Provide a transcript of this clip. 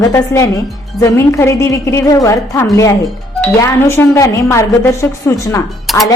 असल्याने जमीन खरेदी विक्री व्यवहार थांबले आहेत. या अनुषंगाने मार्गदर्शक सूचना आल्या.